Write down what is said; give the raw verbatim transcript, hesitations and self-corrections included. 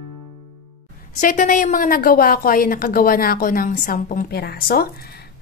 So, ito na yung mga nagawa ko. Ayan, nakagawa na ako ng sampung piraso.